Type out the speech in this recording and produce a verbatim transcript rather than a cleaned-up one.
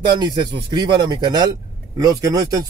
Y se suscriban a mi canal. Los que no estén